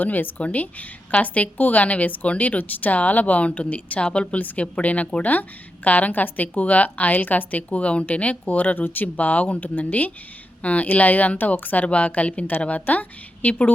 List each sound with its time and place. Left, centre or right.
0.0 s a woman's voice: left
4.4 s speech: left
4.6 s a woman's voice: left
9.1 s a woman's voice: left
11.9 s a woman's voice: left